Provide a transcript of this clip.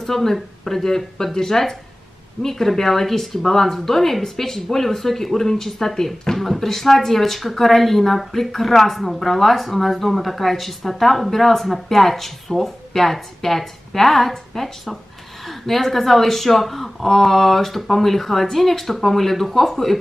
Способны поддержать микробиологический баланс в доме и обеспечить более высокий уровень чистоты. Вот, пришла девочка Каролина, прекрасно убралась, у нас дома такая чистота, убиралась она 5 часов, 5, 5, 5, 5 часов. Но я заказала еще, чтобы помыли холодильник, чтобы помыли духовку и